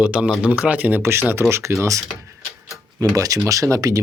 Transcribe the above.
Там на домкраті не почне трошки у нас. Ми бачимо, машина піднімається.